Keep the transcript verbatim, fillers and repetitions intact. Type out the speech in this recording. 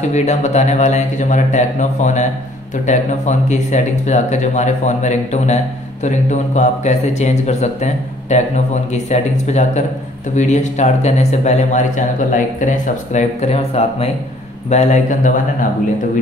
Video हम बताने वाले हैं कि जो हमारा टेक्नो फ़ोन है, तो टेक्नो फ़ोन की सेटिंग्स पे जाकर जो हमारे फ़ोन में रिंगटोन है तो रिंगटोन को आप कैसे चेंज कर सकते हैं टेक्नो फ़ोन की सेटिंग्स पे जाकर। तो वीडियो स्टार्ट करने से पहले हमारे चैनल को लाइक करें, सब्सक्राइब करें और साथ में ही बेल आइकन दबाना ना भूलें। तो।